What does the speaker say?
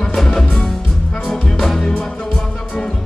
Cock up your body, what a water.